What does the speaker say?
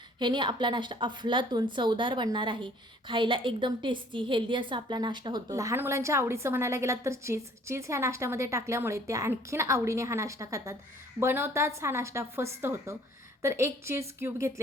ह्याने आपला नाश्ता अफलातून चवदार बनणार आहे. खायला एकदम टेस्टी, हेल्दी असा आपला नाश्ता होतो. लहान मुलांच्या आवडीचं म्हणायला गेलात तर चीज ह्या नाश्त्यामध्ये टाकल्यामुळे ते आणखीन आवडीने हा नाश्ता खातात. बनवताच हा नाश्ता फस्त होतो. तर एक चीज क्यूब घेतले.